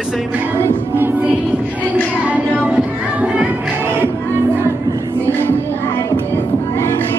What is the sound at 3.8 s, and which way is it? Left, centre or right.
Music, right.